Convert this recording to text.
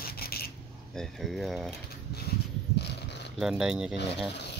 Đây thử lên đây nha cả nhà ha.